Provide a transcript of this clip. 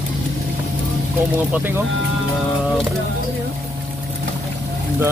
Oh, mga pating oh. Grabe.